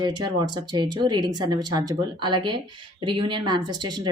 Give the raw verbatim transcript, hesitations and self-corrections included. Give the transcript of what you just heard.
చేయొచ్చు are WhatsApp చేయొచ్చు. Readings అనేవి ఛార్జబుల్. అలాగే రియూనియన్ మేనిఫెస్టేషన్.